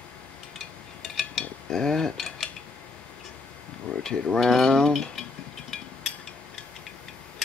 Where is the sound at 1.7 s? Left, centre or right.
Centre.